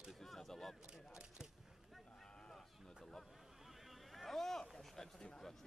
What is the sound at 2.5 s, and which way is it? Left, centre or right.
Sheep, centre.